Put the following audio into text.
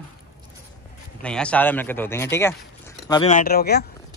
नहीं यार सारे मिलकर धो देंगे, ठीक है। अभी मैटर हो गया।